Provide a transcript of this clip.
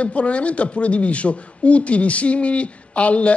Contemporaneamente ha pure diviso utili simili al